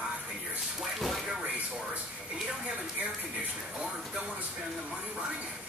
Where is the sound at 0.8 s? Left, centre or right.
Centre.